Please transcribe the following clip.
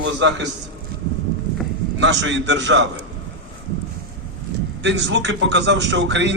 Захист нашої держави. День Злуки показав, що Україна.